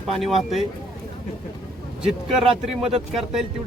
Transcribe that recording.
पाणी वाहतंय. जितकं रात्री मदत करता येईल तेवढी.